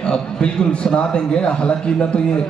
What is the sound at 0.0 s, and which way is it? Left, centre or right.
A man's voice, left.